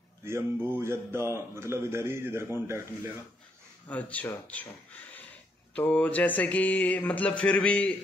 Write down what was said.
यम्बू, जद्दा, मतलब इधर ही जिधर कॉन्टैक्ट मिलेगा। अच्छा अच्छा, तो जैसे कि मतलब फिर भी।